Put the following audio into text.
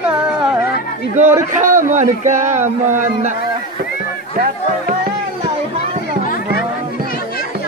गोर्खा मनका मना।